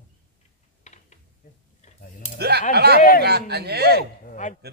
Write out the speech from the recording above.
Alah, anjing.